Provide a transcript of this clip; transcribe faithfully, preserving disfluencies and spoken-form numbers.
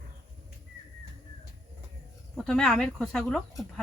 প্রথমে আমের খোসাগুলো খুব ভালো।